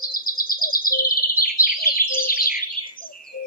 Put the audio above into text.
(no speech)